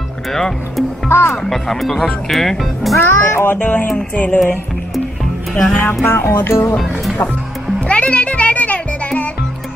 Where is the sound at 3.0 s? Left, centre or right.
Left.